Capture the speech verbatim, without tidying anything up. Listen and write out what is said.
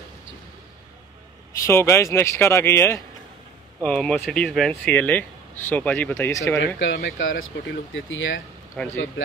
So guys, next car आ गई है Mercedes Benz C L A. सो पाजी, बताइए इसके बारे में। कलर में कार है, स्पोर्टी लुक देती है। हाँ जी।